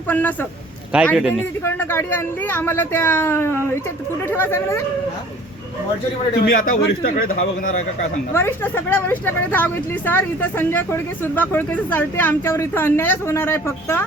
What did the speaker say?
50. आणि काय केलं त्यांनी? तिकडनं गाडी आणली आम्हाला त्या याच्यात कुठे ठेवायचं आहे? तुम्ही आता वरिष्ठाकडे धाव बघणार आहे का, काय सांगणार? वरिष्ठ, सगळ्या वरिष्ठाकडे धाव घेतली सर. इथं संजय खोडके, सुलभा खोडकेचं चालते. आमच्यावर इथं अन्यायच होणार आहे फक्त.